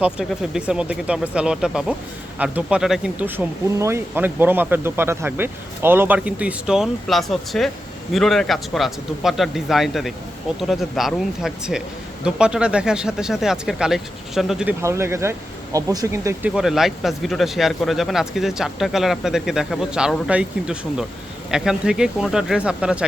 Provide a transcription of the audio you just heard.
Soft একটা ফেব্রিক্সের মধ্যে কিন্তু আমরা সালোয়ারটা পাবো। আর দোপাট্টাটা কিন্তু সম্পূর্ণই অনেক বড় মাপের দোপাট্টা থাকবে। অল ওভার কিন্তু স্টোন প্লাস হচ্ছে মিররের কাজ করা আছে। দোপাট্টার ডিজাইনটা দেখুন কতটা যে দারুণ থাকছে। দোপাট্টাটা দেখার সাথে সাথে আজকের কালেকশনটা যদি ভালো লেগে যায় অবশ্যই কিন্তু একটি করে লাইক প্লাস ভিডিওটা শেয়ার করে যাবেন। আজকে যে চারটা কালার আপনাদেরকে দেখাবো চারোটাই কিন্তু সুন্দর। এখান থেকে কোনোটা ড্রেস আপনারা চাই।